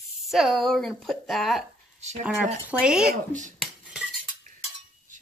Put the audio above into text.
So we're going to put that on our plate. Out.